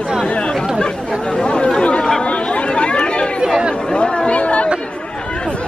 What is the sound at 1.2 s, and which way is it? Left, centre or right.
Chatter, left.